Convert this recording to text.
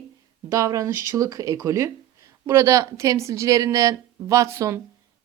Davranışçılık ekolü. Burada temsilcilerinden Watson.